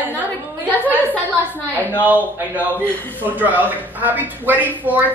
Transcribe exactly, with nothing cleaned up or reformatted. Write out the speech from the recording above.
I'm not a, that's what you said last night. I know, I know. So drunk. I was like, happy twenty-fourth.